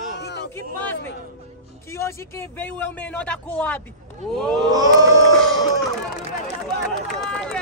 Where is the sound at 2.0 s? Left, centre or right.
Centre.